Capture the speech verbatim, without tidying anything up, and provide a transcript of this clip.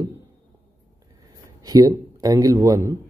Here angle one.